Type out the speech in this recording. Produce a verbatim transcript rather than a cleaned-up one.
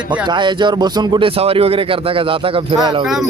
मग काय याच्यावर बसून कुठे सवारी वगैरे करता का, जाता का फिरायला वगैरे?